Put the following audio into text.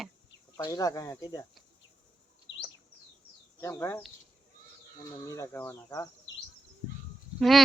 પપ્પા હીરા કહે, કહી દે. કેમ કહે? એમને મીરા કહેવાના કા? હમ.